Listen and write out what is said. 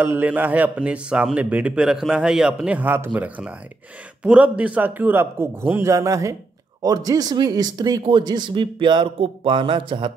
लेना है, अपने सामने बेड पे रखना है या अपने हाथ में रखना है। पूरब दिशा की ओर आपको घूम जाना है और जिस भी स्त्री को, जिस भी प्यार को पाना चाहते